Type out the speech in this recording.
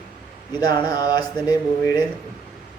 ഇതാണ് ആകാശത്തിന്റെയും ഭൂമിയുടെയും.